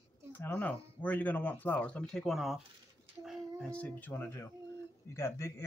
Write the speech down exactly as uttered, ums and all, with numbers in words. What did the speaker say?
I don't know. Where are you gonna want flowers? Let me take one off and see what you wanna do. You got big